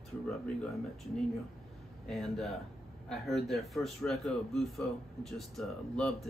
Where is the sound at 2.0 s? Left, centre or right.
Centre.